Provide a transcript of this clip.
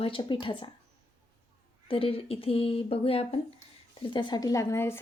गव्हाच्या पिठाचा. तर इथे बघूया आपण. तर त्यासाठी लागणारे.